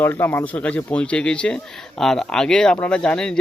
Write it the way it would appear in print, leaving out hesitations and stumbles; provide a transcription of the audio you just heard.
জলটা মানুষের কাছে পৌঁছে গেছে। আর আগে আপনারা জানেন যে।